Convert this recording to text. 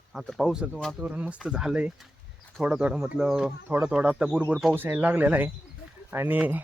आता पावसाचं वातावरण मस्त झालंय थोडं थोडं, मतलब थोडा थोडा आता बुरबुर पाऊस यायला लागलेला आहे आणि.